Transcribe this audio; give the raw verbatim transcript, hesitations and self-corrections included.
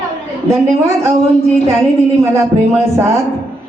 धन्यवाद अहोंजी, त्याने दिली मला प्रेमळ साथ.